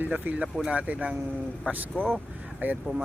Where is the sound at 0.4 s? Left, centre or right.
Centre.